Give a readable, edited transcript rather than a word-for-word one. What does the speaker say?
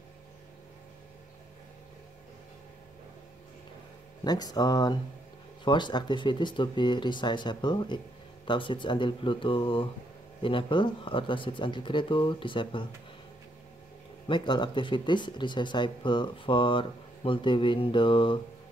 Next on force activities to be resizable, tap switch until blue to enable or tap switch until gray to disable. Make all activities resizable for multi-window.